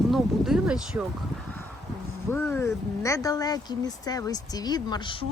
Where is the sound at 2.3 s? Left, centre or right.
Centre.